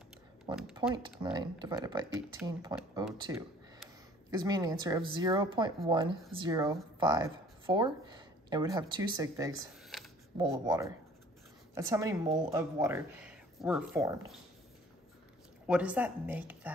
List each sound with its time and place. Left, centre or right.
0.5 s speech: centre
9.9 s a sound: centre
10.3 s speech: centre
15.6 s a woman's voice: centre